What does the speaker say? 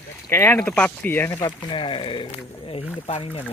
এখানে তো পাতবি, এখানে পাতবি না, হিন্দে পানি নেবে।